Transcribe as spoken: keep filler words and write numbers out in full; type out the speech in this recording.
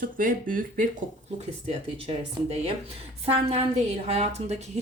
Ve büyük bir kopukluk hissiyatı içerisindeyim. Senden değil, hayatımdaki